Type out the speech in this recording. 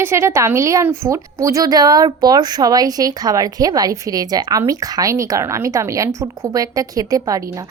সেটা Tamilian food. পুজো দেওয়ার পর সবাই সেই খাবার খেয়ে বাড়ি ফিরে যায়। আমি খাইনি, কারণ আমি তামিলিয়ান ফুড খুব একটা খেতে পারি না।